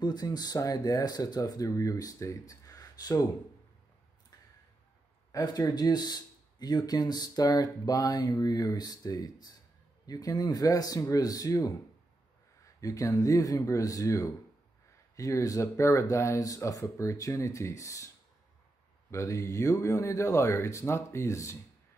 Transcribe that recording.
Put inside the asset of the real estate. So after this, you can start buying real estate. You can invest in Brazil. You can live in Brazil. Here is a paradise of opportunities. But you will need a lawyer. It's not easy.